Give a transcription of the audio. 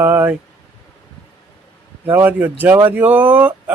જવા દ્યો, જવા દ્યો.